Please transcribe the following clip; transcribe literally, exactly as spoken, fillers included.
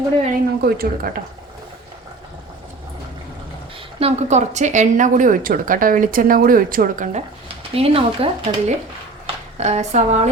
കൂടി വേണമെങ്കിൽ നമുക്ക് ഒഴിച്ചു കൊടുക്കാം കേട്ടോ. നമുക്ക് കുറച്ച് എണ്ണ കൂടി ഒഴിച്ചു കൊടുക്കാം കേട്ടോ. വെളിച്ചെണ്ണ കൂടി ഒഴിച്ചു കൊടുക്കണ്ടേ. ഇനി നമുക്ക് അതിൽ സവാള.